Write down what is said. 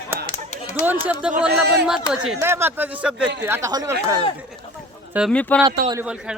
दोन शब्द बोलला पण महत्वाचे आहेत. लय महत्वाचे शब्द आहेत ते. आता व्हॉलीबॉल खेळायला. तर मी पण आता व्हॉलीबॉल खेळणार.